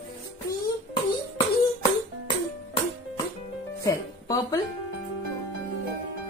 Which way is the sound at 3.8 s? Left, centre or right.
Centre.